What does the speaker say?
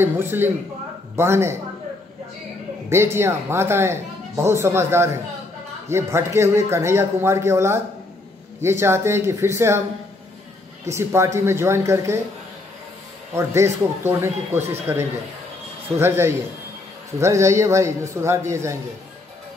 मुस्लिम बहनें, बेटियां, माताएं बहुत समझदार हैं। ये भटके हुए कन्हैया कुमार की औलाद ये चाहते हैं कि फिर से हम किसी पार्टी में ज्वाइन करके और देश को तोड़ने की कोशिश करेंगे। सुधर जाइए, सुधर जाइए भाई, सुधार दिए जाएंगे।